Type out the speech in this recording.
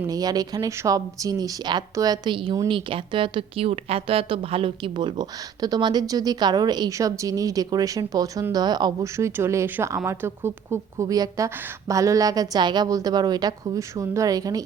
নেই। আর এখানে সব জিনিস এত এত ইউনিক, এত এত কিউট, এত এত ভালো, কি বলবো। তো তোমাদের যদি কারোর এইসব জিনিস ডেকোরেশন পছন্দ হয় অবশ্যই চলে এসো। আমার তো খুব খুব খুবই একটা ভালো লাগার জায়গা বলতে পারো, এটা খুবই সুন্দর। আর এখানে।